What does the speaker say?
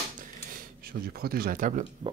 J'aurais dû protéger la table. Bon.